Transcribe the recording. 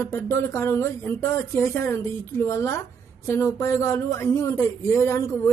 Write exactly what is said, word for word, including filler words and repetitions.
పెద్దోళ్ళ కాలంలో ఎంతో చేశారంట. వీటి వల్ల చిన్న ఉపయోగాలు అన్నీ ఉంటాయి. ఏ దానికి.